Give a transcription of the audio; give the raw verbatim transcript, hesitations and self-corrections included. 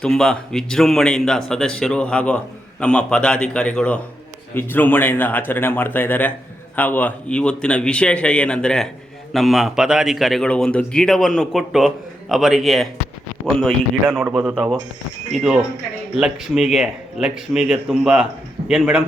ತುಂಬ ವಿಜೃಂಭಣೆಯಿಂದ ಸದಸ್ಯರು ಹಾಗೂ ನಮ್ಮ ಪದಾಧಿಕಾರಿಗಳು ವಿಜೃಂಭಣೆಯಿಂದ ಆಚರಣೆ ಮಾಡ್ತಾ ಇದ್ದಾರೆ. ಹಾಗೂ ಇವತ್ತಿನ ವಿಶೇಷ ಏನಂದರೆ, ನಮ್ಮ ಪದಾಧಿಕಾರಿಗಳು ಒಂದು ಗಿಡವನ್ನು ಕೊಟ್ಟು ಅವರಿಗೆ ಒಂದು ಈ ಗಿಡ ನೋಡ್ಬೋದು ತಾವು. ಇದು ಲಕ್ಷ್ಮಿಗೆ ಲಕ್ಷ್ಮಿಗೆ ತುಂಬ ಏನು ಮೇಡಮ್.